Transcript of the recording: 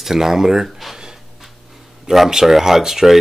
Tinometer, or I'm sorry, a Haag-Streit